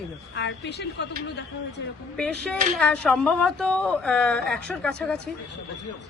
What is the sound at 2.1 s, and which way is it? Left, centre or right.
Speech, centre.